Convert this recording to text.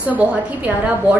इसमें बहुत ही प्यारा बॉर्डर।